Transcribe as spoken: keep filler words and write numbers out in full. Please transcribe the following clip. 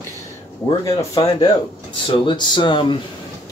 We're gonna find out. So let's um,